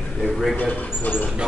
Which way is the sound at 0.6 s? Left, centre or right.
Left.